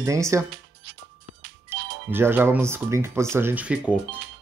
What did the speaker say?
E já já vamos descobrir em que posição a gente ficou.